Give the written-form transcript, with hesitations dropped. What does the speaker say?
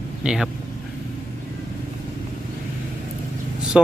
นี่ครับ